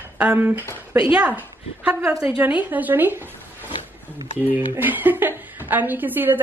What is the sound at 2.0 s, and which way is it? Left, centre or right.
Speech, right.